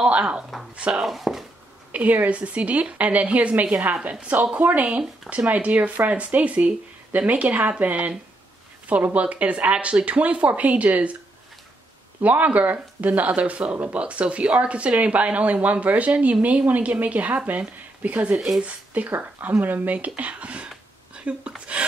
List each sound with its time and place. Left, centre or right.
0.1 s speech: right
1.0 s speech: centre
1.9 s speech: right
4.6 s speech: right
12.2 s speech: right